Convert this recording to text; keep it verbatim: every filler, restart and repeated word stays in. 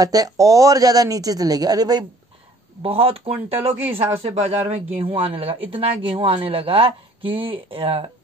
है और ज़्यादा नीचे चले गए। अरे भाई बहुत क्विंटलों के हिसाब से बाजार में गेहूं आने लगा, इतना गेहूं आने लगा कि।